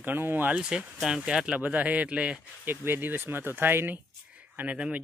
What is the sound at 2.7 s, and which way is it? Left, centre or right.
Speech, right.